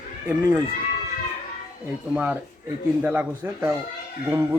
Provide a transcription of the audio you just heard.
এমনি হয়েছে। এই তোমার এই তিনতলা করছে, তাও গম্বুজ।